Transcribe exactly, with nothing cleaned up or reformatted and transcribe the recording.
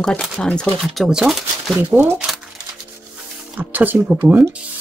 뒷판 서로 같죠, 그죠? 그리고 앞처진 부분.